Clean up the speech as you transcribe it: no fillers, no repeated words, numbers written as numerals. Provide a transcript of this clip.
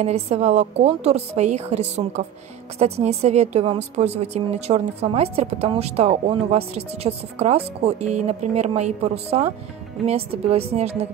Я нарисовала контур своих рисунков. Кстати, не советую вам использовать именно черный фломастер, потому что он у вас растечется в краску. И, например, мои паруса вместо белоснежных